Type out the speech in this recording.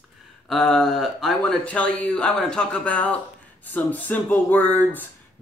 I want to tell you, I want to talk about some simple words.